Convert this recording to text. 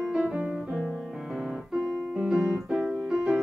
(no speech)